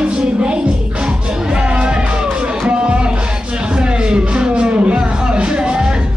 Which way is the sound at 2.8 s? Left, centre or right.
Right.